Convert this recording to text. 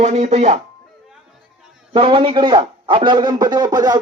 सर्वांनी इथे या, सर्वांनी इकडे या. आपल्याला गणपती बाप्पाच्या.